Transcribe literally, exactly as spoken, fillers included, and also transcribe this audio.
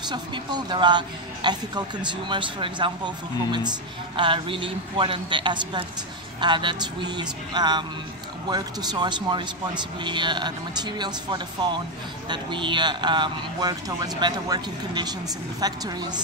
Of people. There are ethical consumers, for example, for whom it's uh, really important the aspect uh, that we um, work to source more responsibly uh, the materials for the phone, that we uh, um, work towards better working conditions in the factories.